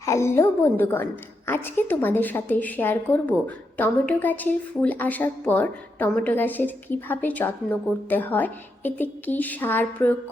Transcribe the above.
Hello বন্ধুগণ, আজকে তোমাদের সাথে শেয়ার করব টমেটো গাছের ফুল আসার পর টমেটো গাছের কিভাবে যত্ন করতে হয়, এতে কি সার প্রয়োগ।